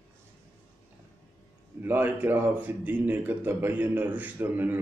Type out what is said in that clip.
لا اکراہ فی الدین قد تبین الرشد من۔